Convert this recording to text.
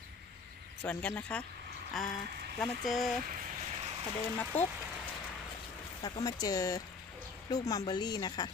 สวนกันนะคะ เรามาเจอ พอเดินมาปุ๊บ เราก็มาเจอ ลูกมัมเบอรี่นะคะ